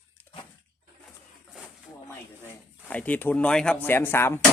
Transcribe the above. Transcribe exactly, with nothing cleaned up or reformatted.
ใครที่ทุนน้อยครับแสนสาม